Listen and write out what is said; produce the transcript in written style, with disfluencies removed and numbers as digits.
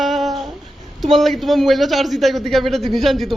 তোমার লাগি তোমার মোবাইলটা চার্জ দিতে গতিকে আমি একটা জিনিস আনছি।